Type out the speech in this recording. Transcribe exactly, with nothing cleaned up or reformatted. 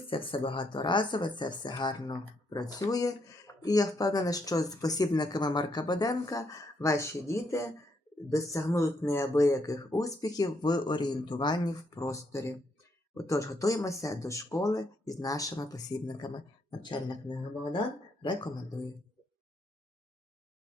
Це все багаторазове, це все гарно працює. І я впевнена, що з посібниками Марка Баденка ваші діти досягнуть неабияких успіхів в орієнтуванні в просторі. Отож, готуємося до школи із нашими посібниками. Навчальна книга «Богдан» рекомендує.